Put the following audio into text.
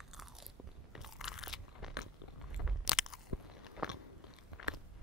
(no speech)